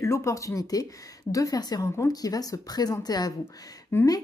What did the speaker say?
L'opportunité de faire ces rencontres qui va se présenter à vous. Mais